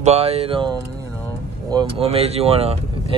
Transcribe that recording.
Buy it, you know, what made you wanna?